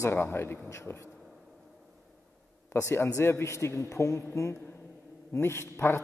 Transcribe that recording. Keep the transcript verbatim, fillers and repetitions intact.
Unserer Heiligen Schrift, dass sie an sehr wichtigen Punkten nicht